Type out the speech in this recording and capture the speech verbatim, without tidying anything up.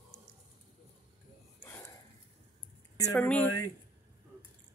It's from me.